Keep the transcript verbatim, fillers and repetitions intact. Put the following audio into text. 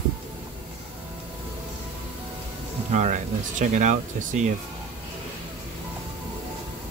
All right, let's check it out to see if